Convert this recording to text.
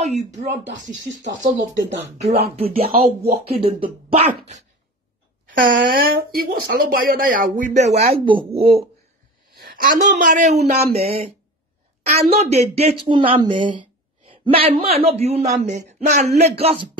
Your brothers and sisters, all of them are graduate. They are all working in the bank. Eh? Iwo Osanobua yo na ya wi mẹ wa gbo wo. I no marry una me. I no dey date una me. My man no be una me. Na Lagos.